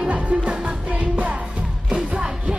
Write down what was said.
Wrapped around my finger, 'cause I can't.